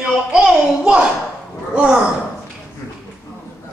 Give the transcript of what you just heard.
Your own what? World.